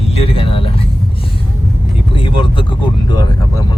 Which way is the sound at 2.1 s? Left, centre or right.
Centre.